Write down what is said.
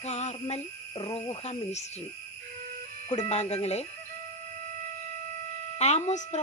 Carmel റൂഹ ministry കുടുംബാംഗങ്ങളെ, Amos.